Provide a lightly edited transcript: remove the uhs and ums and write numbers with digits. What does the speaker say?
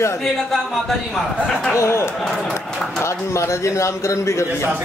स्नेहलता माता जी महाराज। ओहो, आज महाराज जी ने नामकरण भी कर दिया।